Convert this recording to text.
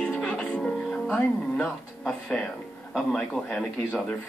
I'm not a fan of Michael Haneke's other.